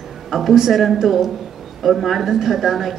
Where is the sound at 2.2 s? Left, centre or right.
Centre.